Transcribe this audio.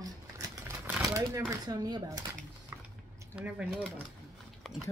Why you never tell me about these? I never knew about these.